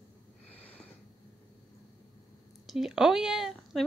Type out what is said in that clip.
Oh yeah, let